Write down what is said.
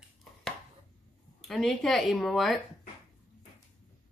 อันนี้แช่อิ่มเอาไว้